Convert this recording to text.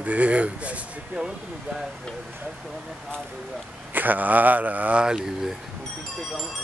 Deus. Isso aqui é outro lugar, velho. Tá falando errado aí, ó. Caralho, velho. Tem que pegar um.